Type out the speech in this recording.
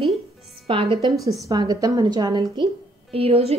స్వాగతం సుస్వాగతం మన ఛానల్కి. ఈరోజు